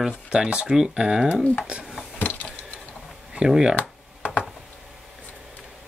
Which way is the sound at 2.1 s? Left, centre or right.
Left.